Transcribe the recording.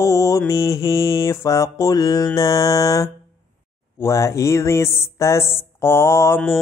قومه فقلنا وإذ استسقى.